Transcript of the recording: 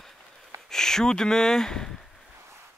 Siódmy.